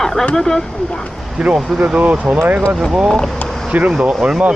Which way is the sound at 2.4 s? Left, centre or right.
Right.